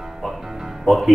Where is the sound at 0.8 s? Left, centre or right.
Centre.